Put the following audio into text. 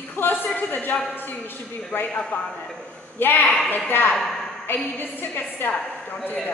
Closer to the jump too, you should be right up on it. Yeah, like that. And you just took a step. Don't do that.